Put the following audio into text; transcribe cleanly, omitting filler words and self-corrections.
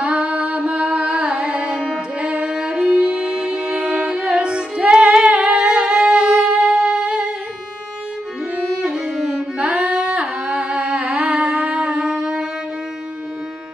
Mama and Daddy are standing by.